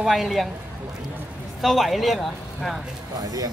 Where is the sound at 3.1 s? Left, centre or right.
Right.